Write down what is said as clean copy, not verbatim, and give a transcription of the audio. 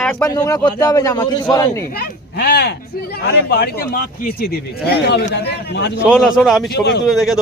একবার নোংরা করতে হবে জামা, কিছু করার নেই। হ্যাঁ, আরে বাড়িতে মা কেচে দেবে, কি হবে তাতে? মাছ শোনো শোনো, আমি ছবি তুলে রেখে।